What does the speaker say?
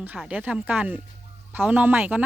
ค่ะ เดี๋ยวทำการเผาหน่อไม้ก่อนนะ